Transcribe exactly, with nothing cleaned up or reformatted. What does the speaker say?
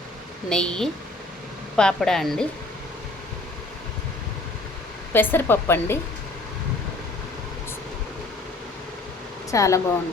నెయ్యి, పాపడా అండి, పెసరపప్పు అండి. చాలా బాగుంటుంది.